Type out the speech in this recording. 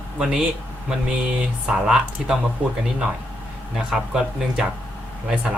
วันนี้มันมีสาระที่ต้องมาพูดกันนิดหน่อย นะครับ ก็เนื่องจากไร้สาระ